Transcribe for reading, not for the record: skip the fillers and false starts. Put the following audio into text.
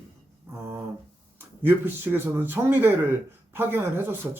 UFC 측에서는 청리대를 파견을 해줬었죠.